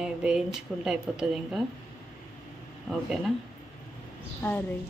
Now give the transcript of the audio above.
వేయించుకుంటే అయిపోతుంది ఇంకా. ఓకేనా? అరే.